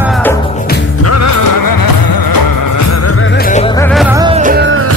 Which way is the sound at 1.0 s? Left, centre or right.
Left.